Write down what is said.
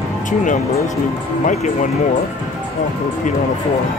Two numbers. We might get one more. Oh, a repeater on a 4.